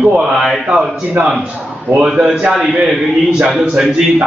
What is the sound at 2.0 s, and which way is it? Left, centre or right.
A man's voice, centre.